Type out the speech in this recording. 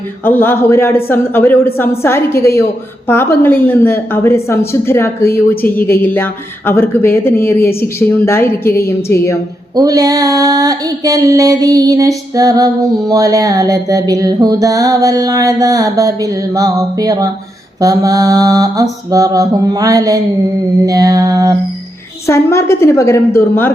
അള്ളാഹു അവരോട് സംസാരിക്കുകയോ പാപങ്ങളിൽ നിന്ന് അവരെ സംശുദ്ധരാക്കുകയോ ചെയ്യുകയില്ല. അവർക്ക് വേദനയേറിയ ശിക്ഷയുണ്ടായിരിക്കുകയും ചെയ്യും. أولئك الذين اشتروا الضلالة بالهدى والعذاب بالمغفرة فما أصبرهم على النار. സന്മാർഗത്തിന് പകരം.